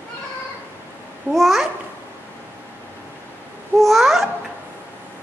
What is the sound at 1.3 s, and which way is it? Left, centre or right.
Babbling, centre.